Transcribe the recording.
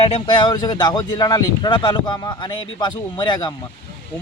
Dam કયા આવેલું છે કે દાહોદ જિલ્લાના લીમખેડા તાલુકામાં અને એ બી પાછું ઉમરિયા ગામમાં.